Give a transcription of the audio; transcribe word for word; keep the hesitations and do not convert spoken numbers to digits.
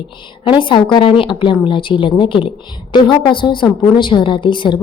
आणि सावकाराने आपल्या मुलाचे लग्न केले. तेव्हापासून संपूर्ण शहरातील सर्व.